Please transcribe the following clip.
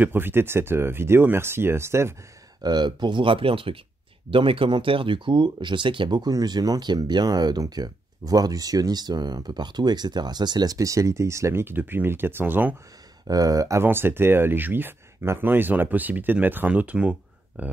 Je vais profiter de cette vidéo, merci Steve, pour vous rappeler un truc. Dans mes commentaires, du coup, je sais qu'il y a beaucoup de musulmans qui aiment bien voir du sioniste un peu partout, etc. Ça, c'est la spécialité islamique depuis 1400 ans. Avant, c'était les juifs. Maintenant, ils ont la possibilité de mettre un autre mot.